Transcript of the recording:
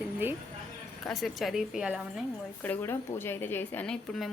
కాసేపు చదివిపియాలని ఇంకో ఇక్కడ కూడా పూజ అయితే చేశాను. ఇప్పుడు మేము.